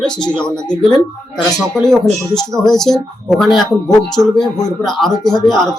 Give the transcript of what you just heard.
শ্রী শ্রী জগন্নাথ দেব গেলেন। তারা সকলেই ওখানে প্রতিষ্ঠিত হয়েছেন। ওখানে এখন ভোগ চলবে, ভোগের পরে আরতি হবে, আরতি।